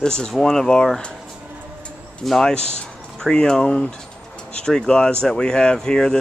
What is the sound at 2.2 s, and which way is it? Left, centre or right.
Speech, centre.